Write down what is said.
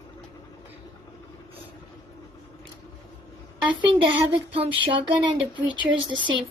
I think the Havoc Pump Shotgun and the Breacher is the same.